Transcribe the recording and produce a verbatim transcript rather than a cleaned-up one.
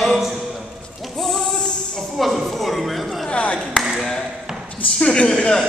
A four is a four, though, man. I can do that.